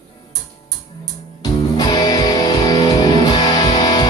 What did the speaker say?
(no speech)